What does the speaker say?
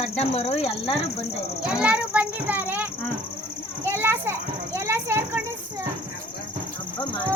ದೊಡ್ಡಮ್ಮರು ಎಲ್ಲರೂ ಬಂದಿದ್ದಾರೆ. ಎಲ್ಲರೂ ಬಂದಿದ್ದಾರೆ. ಎಲ್ಲ ಸೇರ್ಕೊಂಡು ಹಬ್ಬ.